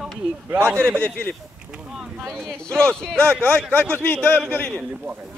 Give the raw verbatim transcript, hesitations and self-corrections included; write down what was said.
Bate repede, Filip. Gros, pleacă, hai, hai Cosmin, dă lângă linie.